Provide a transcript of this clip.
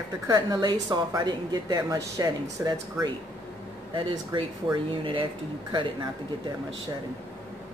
After cutting the lace off, I didn't get that much shedding, so that's great. That is great for a unit after you cut it not to get that much shedding.